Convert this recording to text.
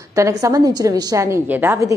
తనకు సంబంధించిన విషయాన్ని యథావిధిగా.